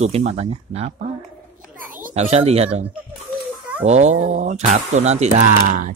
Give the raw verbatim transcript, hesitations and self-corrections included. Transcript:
Tutupin matanya. Kenapa? Nggak bisa lihat dong. Oh, jatuh nanti. Nah.